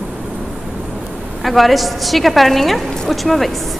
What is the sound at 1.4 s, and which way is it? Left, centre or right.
A woman's voice, centre.